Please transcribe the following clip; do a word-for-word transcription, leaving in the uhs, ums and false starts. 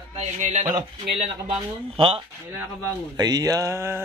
Tayo, ngayon Wala. Ngayon nakabangon. Ha? Ngayon nakabangon. Ayan.